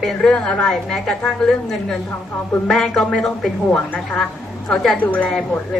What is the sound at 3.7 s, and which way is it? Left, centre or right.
A woman's voice, centre.